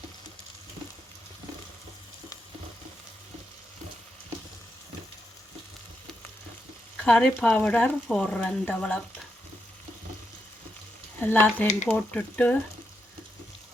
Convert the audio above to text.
கறி பவுடர் போடுறேன். இந்த அளவு எல்லாத்தையும் போட்டுட்டு.